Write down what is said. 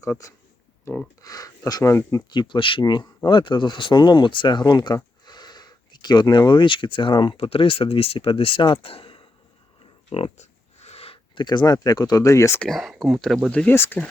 Ну, та, що на тій площині. Але в основному це гронка такі от невеличкі, це грам по 300, 250. От. Таке, знаєте, як ото довіски. Кому треба довіски.